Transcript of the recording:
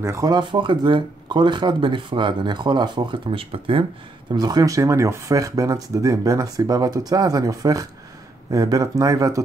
אני יכול להפוך את זה כל אחד בנפרד, אני יכול להפוך את המשפטים. אתם זוכרים שאם אני הופך בין הצדדים, בין הסיבה והתוצאה, אז אני הופך בין התנאי והתוצאה.